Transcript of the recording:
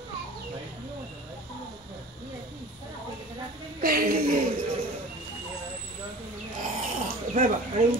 එපා එපා. අනේ.